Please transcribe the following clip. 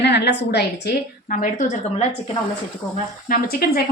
நல்லா சூடாயிடுச்சு. நம்ம எடுத்து வச்சிருக்கோம்ல சிக்கனை உள்ளே சேர்த்துக்கோங்க. நம்ம சிக்கன் சேர்க்கும்.